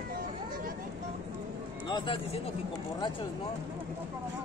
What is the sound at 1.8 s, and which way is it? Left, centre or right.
Speech, centre.